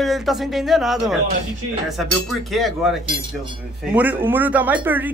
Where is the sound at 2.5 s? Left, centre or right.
Centre.